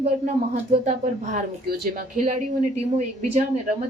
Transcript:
વર્કના મહત્વતા પર ભાર મૂક્યો, જેમાં ખેલાડીઓ અને ટીમો એકબીજા અને રમત.